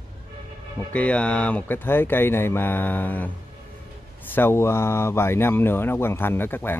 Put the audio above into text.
Một cái thế cây này mà sau vài năm nữa nó hoàn thành đó các bạn.